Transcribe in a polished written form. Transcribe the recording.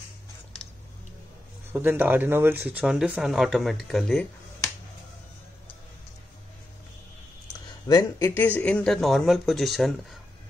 So then the Arduino will switch on the fan automatically. When it is in the normal position,